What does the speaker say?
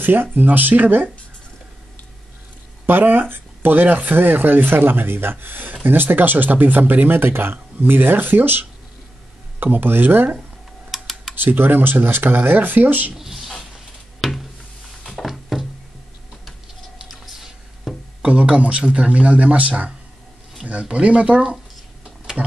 Nos sirve para poder realizar la medida. En este caso, esta pinza amperimétrica mide hercios, como podéis ver. Situaremos en la escala de hercios. Colocamos el terminal de masa en el polímetro.